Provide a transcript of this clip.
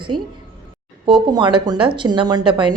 పోపు మాడకుండా చిన్న మంట పైన.